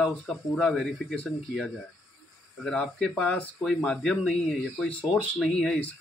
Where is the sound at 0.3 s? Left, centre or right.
Centre.